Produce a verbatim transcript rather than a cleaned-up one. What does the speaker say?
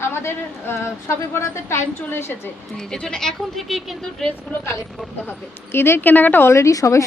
আমাদের শবে বরাতের টাইম চলে এসেছে, এই জন্য এখন থেকেই কিন্তু ড্রেসগুলো কালেক্ট করতে হবে। ঈদের কেনাকাটা অলরেডি সবাই।